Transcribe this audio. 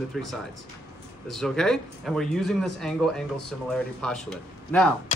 The three sides. This is okay? And we're using this angle-angle similarity postulate. Now,